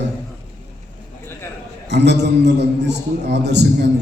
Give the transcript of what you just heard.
అండదండలు అందిస్తూ ఆదర్శంగా.